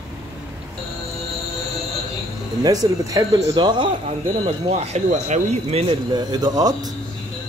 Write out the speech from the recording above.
الناس اللي بتحب الإضاءة، عندنا مجموعة حلوة قوي من الإضاءات.